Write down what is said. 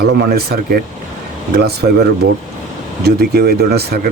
ভালো মানের circuit, glass ফাইবারের বোর্ড। যদি কেউ এই ধরনের সার্কিট